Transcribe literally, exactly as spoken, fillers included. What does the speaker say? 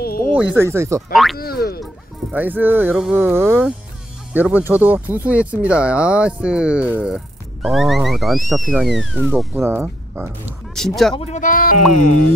오, 있어 있어 있어. Nice. Nice. 여러분, 여러분 저도 두수했습니다. Nice. 아, 나한테 잡히다니 운도 없구나. 아유, 진짜. 갑오징어다.